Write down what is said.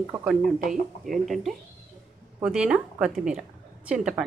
ఇంకా కొన్ని ఉంటాయి. ఏంటంటే పుదీనా, కొత్తిమీర, చింతపండు.